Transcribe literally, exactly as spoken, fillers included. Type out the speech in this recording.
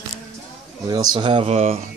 We also have a